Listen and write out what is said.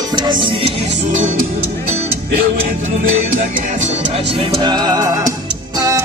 Preciso, eu entro no meio da guerra só pra te lembrar.